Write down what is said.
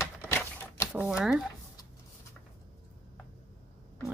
4.